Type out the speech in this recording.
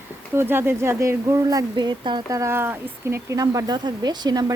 তো যাদের যাদের গরু লাগবে তারা তারা স্ক্রিনে একটি নাম্বার দেওয়া থাকবে, সেই নাম্বার।